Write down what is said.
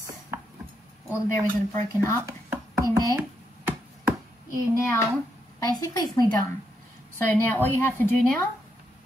All the berries that are broken up in there. You now, basically it's nearly done. So now all you have to do now